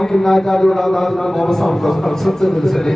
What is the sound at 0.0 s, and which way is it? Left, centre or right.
A man's voice, centre.